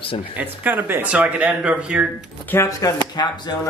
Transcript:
It's kind of big. So I could add it over here. Cap's got his cap zone.